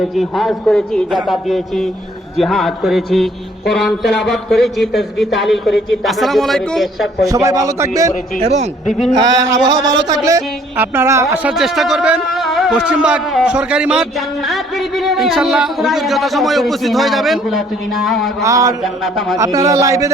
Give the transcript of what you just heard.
হজ করেছি, যাকাত দিয়েছি, জিহাদ করেছি, কোরআন তেলাওয়াত করেছি, তাসবিহ তাহলিল করেছি। আসসালামু আলাইকুম, সবাই ভালো থাকবেন এবং আবহাওয়া ভালো থাকলে আপনারা আসার চেষ্টা করবেন পশ্চিমবাগ সরকারি মাঠ। ইনশাল্লাহ হুজুর যথাসময়ে উপস্থিত হয়ে যাবেন। আর আপনারা লাইভে।